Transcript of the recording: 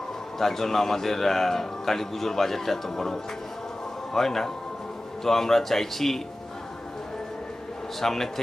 তার জন্য আমাদের কালী পুজোর বাজারটা এত বড় হয় না। তো আমরা চাইছি সামনের থেকে।